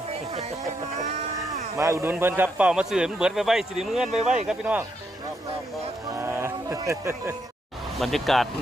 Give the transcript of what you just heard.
มาอุดหนุนเพิ่นครับเป้ามาซื้อมันเบิดไว้ไว้สิริเมือนไว้ไว้ครับพี่น้อง บรรยากาศ